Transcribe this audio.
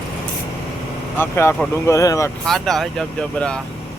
આખે આખો ડુંગર છે ને, ખાડા હે જબજબરા.